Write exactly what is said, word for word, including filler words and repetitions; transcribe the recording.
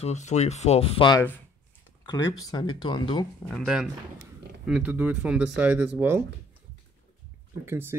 Two, three, four, five clips I need to undo, and then I need to do it from the side as well. You can see.